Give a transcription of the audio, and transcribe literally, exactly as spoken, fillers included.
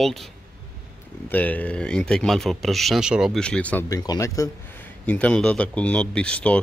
The intake manifold pressure sensor, obviously it's not being connected. Internal data could not be stored.